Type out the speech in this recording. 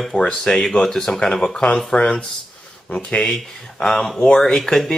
Or say you go to some kind of a conference, okay, or it could be